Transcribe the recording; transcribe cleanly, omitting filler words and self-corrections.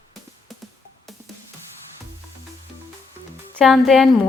Chandrayaan.